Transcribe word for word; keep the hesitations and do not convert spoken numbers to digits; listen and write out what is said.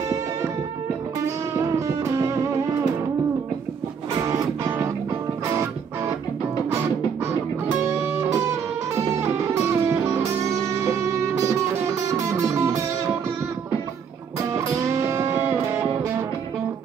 (no speech)